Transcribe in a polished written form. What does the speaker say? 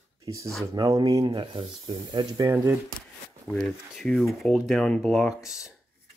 Pieces of melamine that has been edge banded with two hold down blocks.